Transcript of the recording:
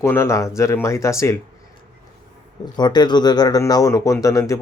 कोणाला जर माहीत असेल हॉटेल रुद्र गार्डन नावानं कोणता नंदी.